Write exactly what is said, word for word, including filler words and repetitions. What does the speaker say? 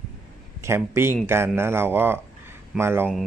แคมปิ้งกันนะ เราก็ มาลอง